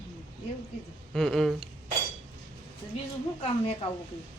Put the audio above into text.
એવું કીધું. હમ. તો બીજું શું કામ મેકાવું કીધું?